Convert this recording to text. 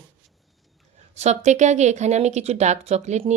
সবথেকে আগে এখানে আমি কিছু ডার্ক চকলেট নিয়ে।